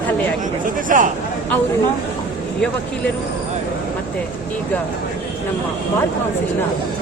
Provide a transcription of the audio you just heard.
ಹಲ್ಲೆಯಾಗಿದೆ. ಅವರು ಹಿರಿಯ ವಕೀಲರು ಮತ್ತು ಈಗ ನಮ್ಮ ಬಾರ್ ಕೌನ್ಸಿಲ್ನ.